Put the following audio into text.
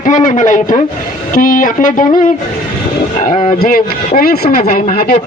आठवलं मला इथं की आपले दोन्ही जे कोळी समाज आहे, महादेव.